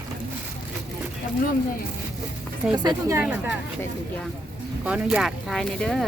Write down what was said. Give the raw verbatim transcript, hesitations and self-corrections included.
ตำร่วมใช่ยัง ใส่ ใส่ทุกอย่างเหรอจ้ะ ใส่ทุกอย่าง ขออนุญาตทายในเด้อ